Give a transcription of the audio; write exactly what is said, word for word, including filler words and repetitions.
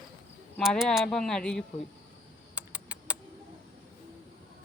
മഴയായപ്പോൾ അങ്ങ് അഴുകിപ്പോയി.